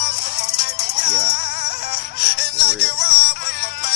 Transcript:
Yeah. For real.